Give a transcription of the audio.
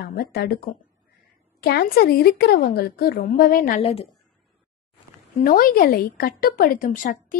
தடுக்கும். கேன்சர் இருக்கிறவங்களுக்கு ரொம்பவே நல்லது. நோய்களை கட்டுப்படுத்தும் சக்தி.